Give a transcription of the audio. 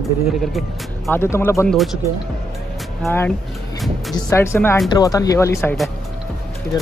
धीरे धीरे करके आधे तो मतलब बंद हो चुके हैं। एंड जिस साइड से मैं एंटर हुआ था ना, ये वाली साइड है, इधर।